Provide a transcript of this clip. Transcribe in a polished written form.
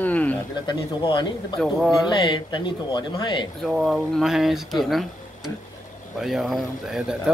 Bila tani sura ni sebab tu nilai tani sura dia mahal. Sura mahal sikit lah. Payah, saya tak tahu.